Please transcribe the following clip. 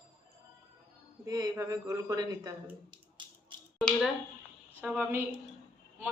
দিয়ে এইভাবে গোল করে নিতে হবে। বন্ধুরা, সব আমি।